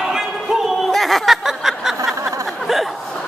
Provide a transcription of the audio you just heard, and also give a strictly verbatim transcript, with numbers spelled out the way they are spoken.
Pool.